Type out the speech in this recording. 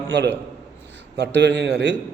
നടുക. നട്ട് കഴിഞ്ഞ് കഴിഞ്ഞാൽ.